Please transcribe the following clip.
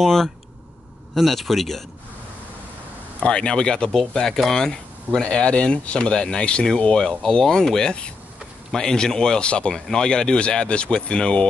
More, then that's pretty good. All right, now we got the bolt back on. We're going to add in some of that nice new oil along with my engine oil supplement. And all you got to do is add this with the new